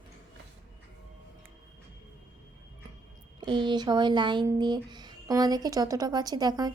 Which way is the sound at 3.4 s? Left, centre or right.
Centre.